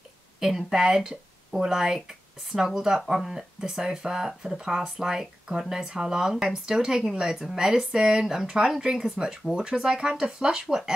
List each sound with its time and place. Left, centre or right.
0.4 s speech: centre